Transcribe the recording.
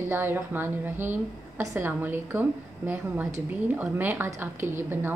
बिस्मिल्लाहिर्रहमानिर्रहीम। अस्सलाम वालेकुम। मैं हूं महजबीन और मैं आज आपके लिए बनाऊँ।